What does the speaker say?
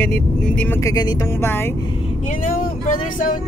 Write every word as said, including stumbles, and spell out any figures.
Ganit, hindi magkaganitong bahay. You know, Brother Saudi.